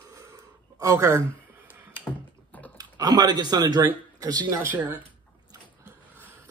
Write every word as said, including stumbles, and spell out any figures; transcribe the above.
Okay. I'm about to get something to drink because she's not sharing.